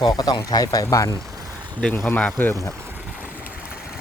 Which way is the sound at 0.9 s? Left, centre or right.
Left.